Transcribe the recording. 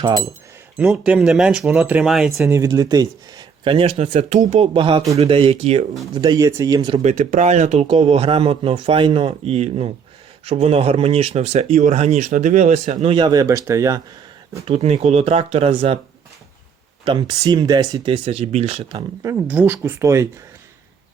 Ну, тим не менш, воно тримається, не відлетить. Звісно, це тупо, багато людей, які вдається їм зробити правильно, толково, грамотно, файно і, ну, щоб воно гармонічно все і органічно дивилося. Ну, я, вибачте, я тут не коло трактора за там 7-10 тисяч і більше, там, ну, двушку стоїть.